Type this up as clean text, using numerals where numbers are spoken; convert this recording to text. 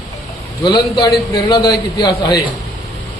ज्वलंत आणि प्रेरणादायक इतिहास आहे.